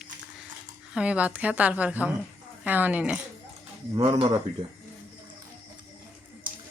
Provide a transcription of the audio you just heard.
আমি ভাত খাই তারপর খাবো, এমনই না। মরমরা পিঠে।